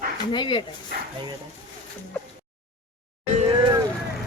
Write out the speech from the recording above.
નહીં બેટા. નહીં બેટા.